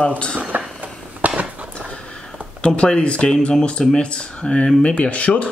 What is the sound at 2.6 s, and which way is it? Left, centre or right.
Speech, left.